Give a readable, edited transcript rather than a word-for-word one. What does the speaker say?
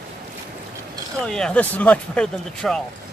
Oh yeah, this is much better than the trowel.